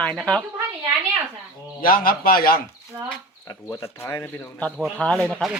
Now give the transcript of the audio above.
นะครับ ทุกท่านยาแนวจ้ะ ยังครับป้ายัง เหรอ ตัดหัวตัดท้ายนะพี่น้องนะ ตัดหัวท้ายเลยนะครับ